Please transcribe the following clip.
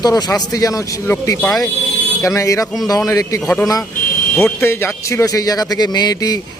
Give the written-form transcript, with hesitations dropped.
শাস্তি যেন লোকটি পায়, কেন এরকম ধরনের একটি ঘটনা ঘটতে যাচ্ছিল সেই জায়গা থেকে মেয়েটি।